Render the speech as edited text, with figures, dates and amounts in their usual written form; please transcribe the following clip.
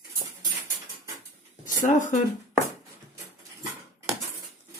Сахар.